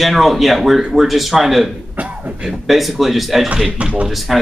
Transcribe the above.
General, yeah, we're just trying to basically just educate people, just kind of.